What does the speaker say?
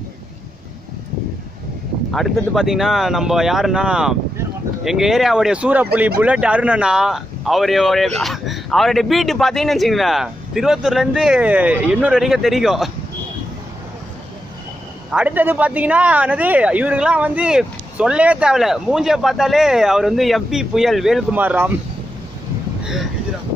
அடுத்தது பார்த்தீங்கன்னா நம்ம யாருன்னா எங்கள் ஏரியாவுடைய சூரப்புலி புல்லட் அருணண்ணா. அவருடைய பீட்டு பார்த்தீங்கன்னு வச்சுங்களேன், திருவத்தூர்லேருந்து எண்ணூர் வரைக்கும் தெரியும். அடுத்தது பார்த்தீங்கன்னா என்னது, இவருக்கெல்லாம் வந்து சொல்லவே தேவையில்ல, மூஞ்ச பார்த்தாலே அவர் வந்து எஃபி புயல் வேல்குமார் ராம்.